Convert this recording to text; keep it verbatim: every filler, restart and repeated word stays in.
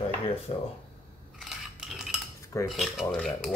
Right here, so scrape out all of that.